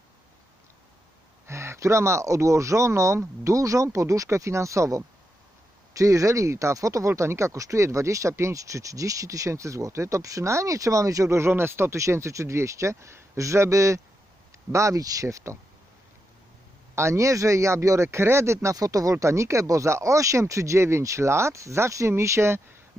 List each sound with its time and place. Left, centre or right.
1.5 s speech: right
16.9 s speech: right